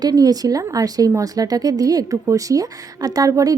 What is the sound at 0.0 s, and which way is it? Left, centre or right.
A woman's voice, right.